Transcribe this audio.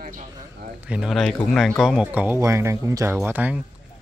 Thì nơi đây cũng đang có một cổ quan đang cũng chờ hỏa táng.